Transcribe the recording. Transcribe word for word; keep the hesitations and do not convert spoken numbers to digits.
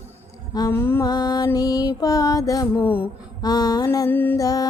అమ్మా నీ పాదము ఆనంద.